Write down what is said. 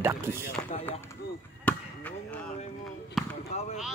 Daki.